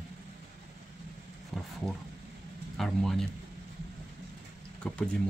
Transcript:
Фарфор Армани. Каподимонте.